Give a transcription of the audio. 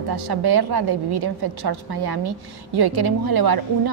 Natasha Berra de Vivir en Fe Church Miami y hoy queremos elevar una